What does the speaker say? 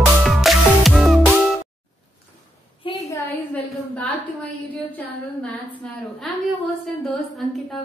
Hey guys, welcome back to my YouTube channel Maths Marrow. I'm your host and dost Ankita.